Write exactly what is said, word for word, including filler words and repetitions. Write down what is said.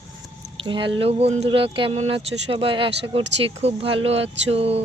Hello বন্ধুরা, কেমন আছো সবাই? আশা করছি খুব ভালো আছো।